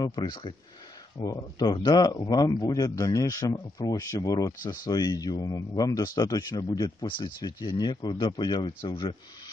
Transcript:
Опрыскать. Вот. Тогда вам будет в дальнейшем проще бороться с оидиумом. Вам достаточно будет после цветения, когда появится уже